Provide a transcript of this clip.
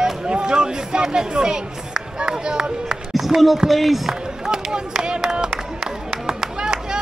You've done, you've done, you've done. 7-6. Well done. Funnel, please. 1-1-0. Well done.